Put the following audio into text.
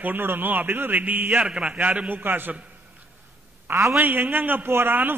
கொன்னுடணும் அப்படின்னு ரெடியா இருக்கிறான். யாரு? மூகாசுரன். அவன் எங்கெங்க போறான்னு